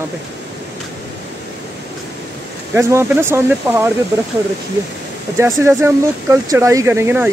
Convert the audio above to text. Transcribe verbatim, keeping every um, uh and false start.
पे गाइस वहाँ पे ना सामने पहाड़ पे बर्फ पड़ रखी है। और जैसे जैसे हम लोग कल चढ़ाई करेंगे ना।